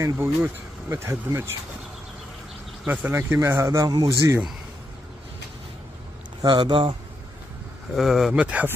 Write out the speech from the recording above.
بيوت ما تهدمتش، مثلا كيما هذا Museum، هذا متحف.